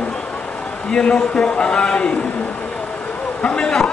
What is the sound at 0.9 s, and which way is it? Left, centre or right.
A man's voice, centre.